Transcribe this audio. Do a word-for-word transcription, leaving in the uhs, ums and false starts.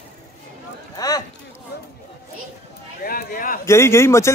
गई गई मचल।